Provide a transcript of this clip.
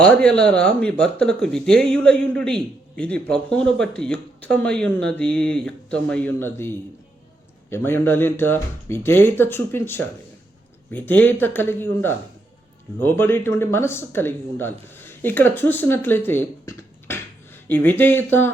భార్యలారా, మీ భర్తలకు విధేయులయుండుడి, ఇది ప్రభువును బట్టి యుక్తమై ఉన్నది. యుక్తమై ఉన్నది. ఏమై ఉండాలి అంట? విధేయత చూపించాలి, విధేయత కలిగి ఉండాలి, లోబడేటువంటి మనస్సు కలిగి ఉండాలి. ఇక్కడ చూసినట్లయితే ఈ విధేయత.